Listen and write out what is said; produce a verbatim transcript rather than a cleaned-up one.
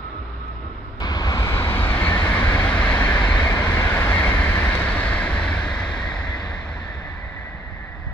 (no speech)